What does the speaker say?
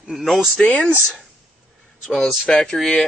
No stains, as well as factory